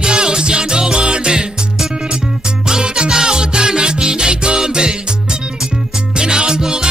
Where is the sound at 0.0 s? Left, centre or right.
Centre.